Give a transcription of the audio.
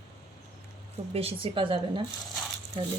খুব বেশি চিপা যাবে না, তাহলে।